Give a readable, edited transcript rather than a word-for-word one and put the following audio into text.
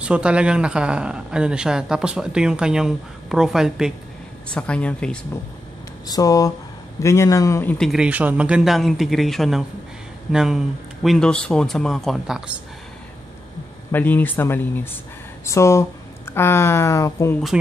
So talagang naka, ano na siya. Tapos ito yung kanyang profile pic sa kanyang Facebook. So, ganyan ang integration. Maganda ang integration ng Windows Phone sa mga contacts. Malinis na malinis. So, kung gusto